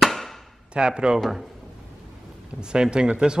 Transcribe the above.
Tap it over. And same thing with this